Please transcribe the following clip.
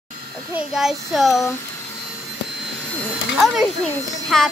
Okay, guys, so other things happened.